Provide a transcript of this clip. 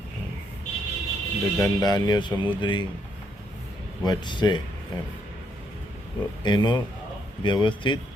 એટલે ધન ધાન્ય સમુદ્રી વધશે એમ. તો એનો વ્યવસ્થિત.